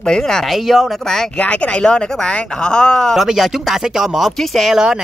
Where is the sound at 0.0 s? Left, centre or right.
Centre.